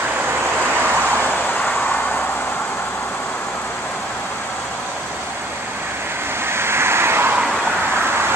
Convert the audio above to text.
(no speech)